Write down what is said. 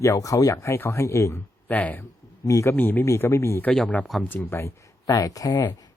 เดี๋ยวเขาอยากให้เขาให้เอง แต่มีก็มีไม่มีก็ไม่มีก็ยอมรับความจริงไป แต่แค่